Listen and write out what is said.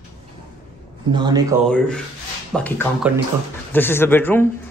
नहाने का और बाकी काम करने का। This is the bedroom.